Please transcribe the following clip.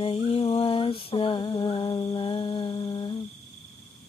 Wasallam.